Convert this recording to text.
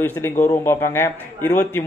விஷயத்துலையும் கௌரவம் பார்ப்பாங்க. 23.